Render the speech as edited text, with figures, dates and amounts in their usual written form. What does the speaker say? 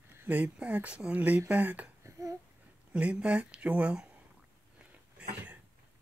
Lay back, son. Lay back. Lay back, Joel. Lay here.